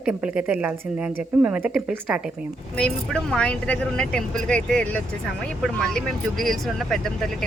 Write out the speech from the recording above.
టెంపుల్కి అయితే వెళ్ళాల్సిందే అని చెప్పి మేమైతే టెంపుల్కి స్టార్ట్ అయిపోయాం. మేము ఇప్పుడు మా ఇంటి దగ్గర ఉన్న టెంపుల్కి అయితే వెళ్ళి వచ్చేసాము. ఇప్పుడు మళ్ళీ మేము జూబ్లీ హిల్స్లో ఉన్న పెద్దమ్మ తల్లి.